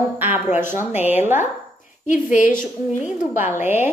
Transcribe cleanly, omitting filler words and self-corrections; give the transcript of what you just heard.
Abro a janela e vejo um lindo balé.